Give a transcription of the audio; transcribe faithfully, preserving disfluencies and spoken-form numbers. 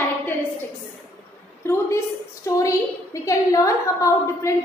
Characteristics. Through this story, we can learn about different.